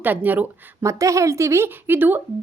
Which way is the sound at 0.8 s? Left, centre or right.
Right.